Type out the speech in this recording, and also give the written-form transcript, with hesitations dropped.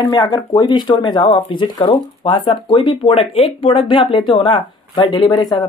में अगर कोई भी स्टोर में जाओ, आप विजिट करो, वहां से आप कोई भी प्रोडक्ट, एक प्रोडक्ट भी आप लेते हो ना भाई, डिलीवरी चार्ज।